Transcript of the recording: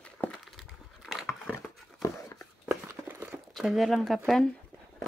Charger lengkap kan?